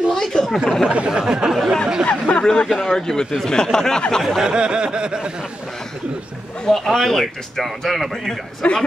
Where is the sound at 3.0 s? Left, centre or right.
Centre.